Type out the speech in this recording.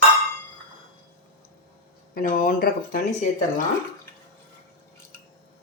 நம்ம 1.5 கப் தண்ணி சேர்த்துடலாம்.